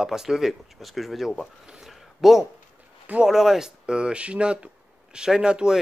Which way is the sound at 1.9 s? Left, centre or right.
Centre.